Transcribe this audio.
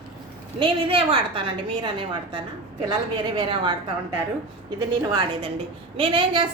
నేను ఇదే వాడతానండి, మీరనే వాడతాను. పిల్లలు వేరే వేరే వాడుతూ ఉంటారు. ఇది నేను వాడేదండి. నేనేం చేస్తాను.